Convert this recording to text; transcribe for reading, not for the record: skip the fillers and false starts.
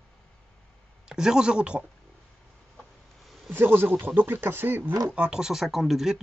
0,03. 0,03. Donc le café, vous, à 350 degrés,